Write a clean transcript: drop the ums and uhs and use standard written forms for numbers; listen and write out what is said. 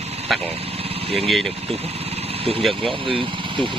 តឹងវាងាយនឹងផ្ទុះញឹកញាប់គឺផ្ទុះ។